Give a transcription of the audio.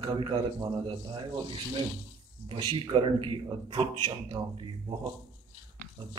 का भी कारक माना जाता है और इसमें वशीकरण की अद्भुत क्षमता होती है, बहुत।